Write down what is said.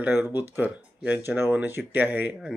Driver बुतकर यांच्या नावानं चिठ्ठी आहे आणि.